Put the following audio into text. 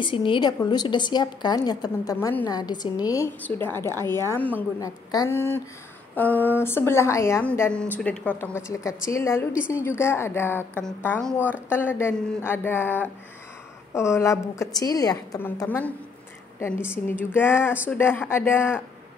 Di sini Dapur Lulu sudah siapkan ya teman-teman. Nah, di sini sudah ada ayam menggunakan sebelah ayam dan sudah dipotong kecil-kecil. Lalu di sini juga ada kentang, wortel, dan ada labu kecil ya teman-teman. Dan di sini juga sudah ada